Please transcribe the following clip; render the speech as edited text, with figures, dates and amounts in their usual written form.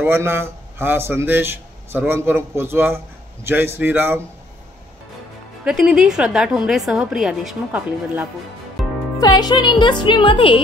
सर्वांना हा संदेश सर्वांपर्यंत पोहोचवा. जय श्रीराम. प्रतिनिधी श्रद्धा ठोंबरेसह प्रिया देशमुख, आपले बदलापूर. फॅशन इंडस्ट्रीमध्ये.